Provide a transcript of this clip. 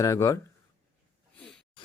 ঘর।